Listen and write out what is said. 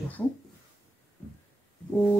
شوفوا.